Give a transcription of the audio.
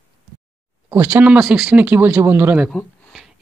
Question number 16-এ কী বলছে বন্ধুরা দেখো।